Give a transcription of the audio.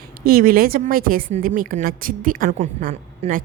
ఈ విలేజ్ అమ్మాయి చేసింది మీకు నచ్చిద్ది అనుకుంటున్నాను.